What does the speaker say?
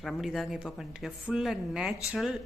Remedy தாங்க இப்போ பண்ணிட்டுருக்கேன். ஃபுல்லாக நேச்சுரல்.